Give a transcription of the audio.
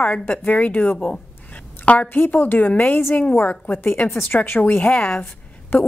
Hard, but very doable. Our people do amazing work with the infrastructure we have, but